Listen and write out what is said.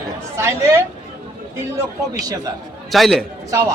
চাইলে 3,20,000। চাইলে? চাওয়া।